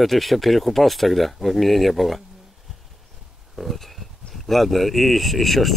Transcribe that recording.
Ты все перекупался тогда, вот меня не было. Вот. Ладно, и еще что.